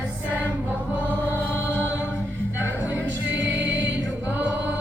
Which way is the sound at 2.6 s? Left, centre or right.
Right.